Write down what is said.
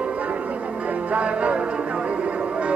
Time after.